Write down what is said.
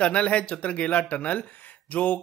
tunnel है चतरगेला tunnel, जो